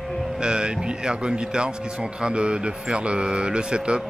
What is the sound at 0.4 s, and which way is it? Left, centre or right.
A man's voice, centre.